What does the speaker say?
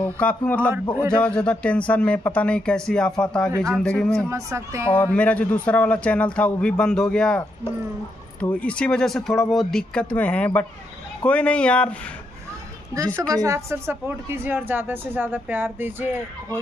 काफ़ी मतलब ज़्यादा ज़्यादा टेंशन में, पता नहीं कैसी आफत आ गई ज़िंदगी में। समझ सकते हैं। और मेरा जो दूसरा वाला चैनल था वो भी बंद हो गया, तो इसी वजह से थोड़ा बहुत दिक्कत में है, बट कोई नहीं यार। दोस्तों बस आप सब सपोर्ट कीजिए और ज़्यादा से ज़्यादा प्यार दीजिए। हो।